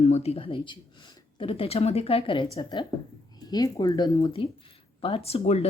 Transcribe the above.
मोती घालायची. तर त्याच्यामध्ये काय करायचं आता, हे गोल्डन मोती, 5 गोल्डन.